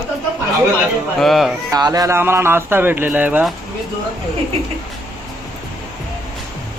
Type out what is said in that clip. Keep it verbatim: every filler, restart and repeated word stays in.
हा. आल्या आल्या आम्हाला नाश्ता भेटलेला आहे बा.